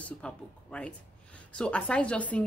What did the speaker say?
Supabook, right? So aside just seeing